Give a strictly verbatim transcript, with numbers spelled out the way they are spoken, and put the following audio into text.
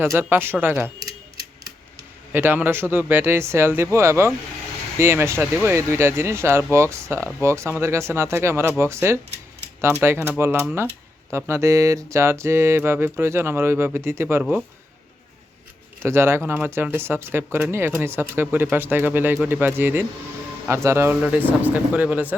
হাজার পাঁচশো টাকা। এটা আমরা শুধু ব্যাটারি সেল দিব এবং বিএমএসটা দিব, এই দুইটা জিনিস। আর বক্স বক্স আমাদের কাছে না থাকে, আমরা বক্সের দামটা এখানে বললাম না। তো আপনাদের যার যেভাবে প্রয়োজন আমরা ওইভাবে দিতে পারবো। তো যারা এখন আমার চ্যানেলটি সাবস্ক্রাইব করেনি, এখনই সাবস্ক্রাইব করে পাশে থাকা বেল আইকনটি বাজিয়ে দিন। আর যারা অলরেডি সাবস্ক্রাইব করে ফেলেছেন।